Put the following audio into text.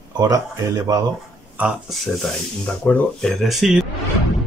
Ahora elevado a zi, ¿de acuerdo? Es decir,